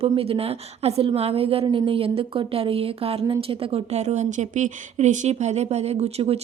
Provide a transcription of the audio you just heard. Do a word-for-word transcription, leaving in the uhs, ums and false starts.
మిథున, అసలు మామయ్య గారు నిన్ను ఎందుకు కొట్టారు, ఏ కారణం చేత కొట్టారు అని చెప్పి రిషి పదే పదే గుచ్చి గుచ్చి.